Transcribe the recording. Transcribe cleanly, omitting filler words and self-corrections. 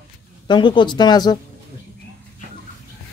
ତମକୁ କହୁଛି, ତମେ ଆସ।